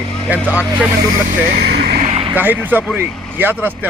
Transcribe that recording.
यांचं अक्षम्य दुर्लक्ष आहे. काही दिवसापूर्वी याच रस्त्यावर.